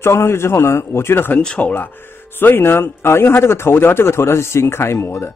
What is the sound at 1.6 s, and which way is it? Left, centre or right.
Speech, left.